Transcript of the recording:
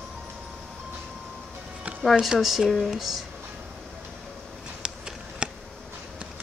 Why so serious?